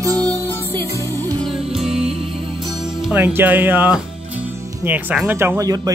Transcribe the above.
Nó đang chơi nhạc sẵn ở trong cái USB.